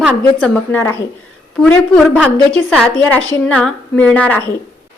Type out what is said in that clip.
भाग्य चमकणार आहे. पुरेपूर भाग्याची साथ या राशींना मिळणार आहे.